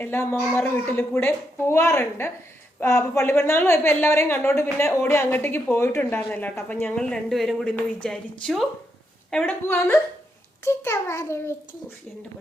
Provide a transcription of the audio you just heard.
എല്ലാ അമ്മാവന്മാരുടെ വീട്ടിൽ കൂടെ പോവാറുണ്ട്. അപ്പൊ പള്ളി പെരുന്നാളിന് പോയപ്പോ എല്ലാവരെയും കണ്ടോണ്ട് പിന്നെ ഓടി അങ്ങോട്ടേക്ക് പോയിട്ടുണ്ടായിരുന്നില്ല കേട്ടോ. അപ്പൊ ഞങ്ങൾ രണ്ടുപേരും കൂടി ഇന്ന് വിചാരിച്ചു എവിടെ പോവാന്ന്. എന്റെ.